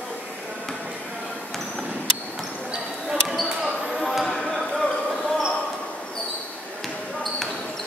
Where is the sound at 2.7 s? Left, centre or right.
Centre.